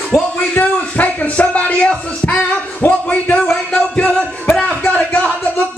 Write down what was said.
What we do is taking somebody else's time. What we do ain't no good. But I've got a God that looked